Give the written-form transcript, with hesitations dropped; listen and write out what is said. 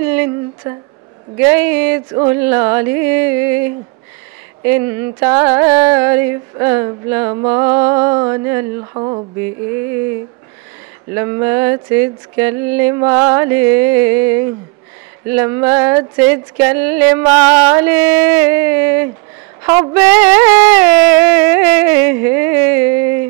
اللي انت جاي تقول عليه، انت عارف قبل ما أنا الحب إيه، لما تتكلم عليه، لما تتكلم عليه حب إيه.